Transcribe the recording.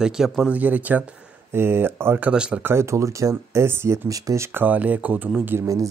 Tek yapmanız gereken arkadaşlar, kayıt olurken S75KL kodunu girmeniz.